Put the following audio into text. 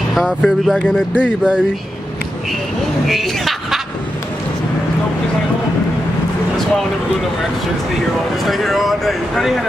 I feel me back in the D, baby. That's why I don't never go nowhere. I just try to stay here all day. Stay here all day.